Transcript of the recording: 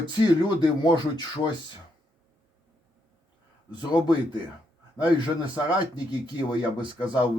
Ці люди можуть щось зробити. Навіть вже не соратники Києва, я би сказав.